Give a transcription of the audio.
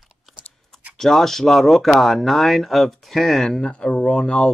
Josh LaRocca, 9 of 10, Ronaldo.